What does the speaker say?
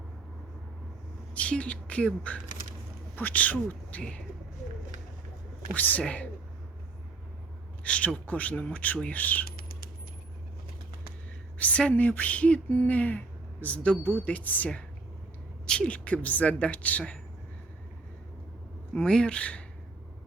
Тільки б почути усе, що в кожному чуєш. Все необхідне здобудеться, тільки б задача. Мир.